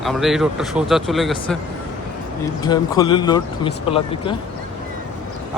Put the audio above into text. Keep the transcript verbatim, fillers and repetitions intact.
আমরা এই রোডটা সোজা চলে গেছে ইব্রাহিম খলিল রোড, মিসফালার দিকে।